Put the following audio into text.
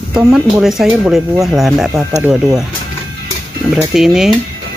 Tomat boleh sayur boleh buah lah, enggak apa-apa dua-dua. Berarti ini.